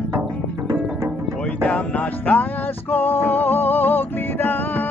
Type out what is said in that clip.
Oidam nas tayas ko glida.